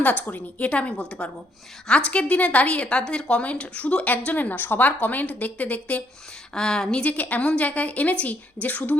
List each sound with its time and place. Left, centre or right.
0.0 s a woman's voice: left
6.5 s speech: centre
7.0 s a woman's voice: left